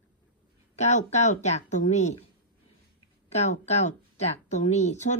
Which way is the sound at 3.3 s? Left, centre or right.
Left.